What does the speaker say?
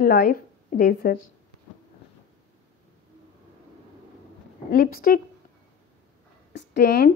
Life eraser. Lipstick stain.